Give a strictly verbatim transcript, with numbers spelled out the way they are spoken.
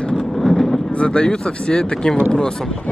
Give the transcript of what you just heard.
Задаются все таким вопросом.